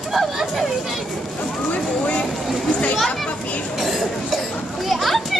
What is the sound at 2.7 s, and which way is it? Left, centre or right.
Children playing, left.